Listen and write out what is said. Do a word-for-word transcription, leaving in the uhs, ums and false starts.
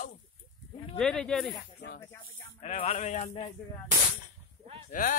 जय रे जय रे। अरे भाड़ में।